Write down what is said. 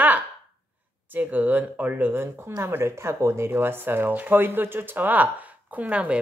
잭은 얼른 콩나물을 타고 내려왔어요. 거인도 쫓아와 콩나무에.